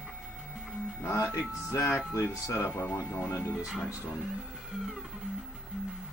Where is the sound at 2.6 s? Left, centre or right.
Left.